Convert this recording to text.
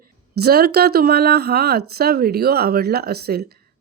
जर का तुम्हाला हा आजचा व्हिडिओ आवडला असेल.